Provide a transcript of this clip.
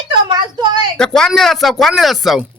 তো মাছ ধরে। তা কোন নিয়ে যাচ্ছাও, কোন নিয়ে যাচ্ছাও?